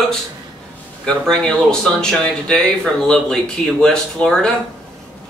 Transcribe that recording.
Folks. Gonna bring you a little sunshine today from lovely Key West, Florida.